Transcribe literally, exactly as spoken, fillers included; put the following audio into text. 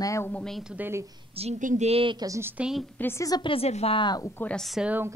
Né, o momento dele de entender que a gente tem, precisa preservar o coração, que